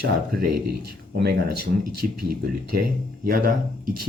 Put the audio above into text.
Çarpı R dedik. Omega'nın açılımı 2 pi bölü T ya da 2.